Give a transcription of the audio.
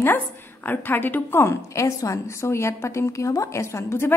Minus আৰু 32 কম S1। চ' ইয়াত পাতিম কি হ'ব? S1। বুজি।